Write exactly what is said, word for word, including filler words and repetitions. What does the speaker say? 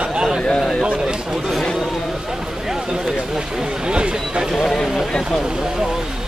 Ya, ya tengo.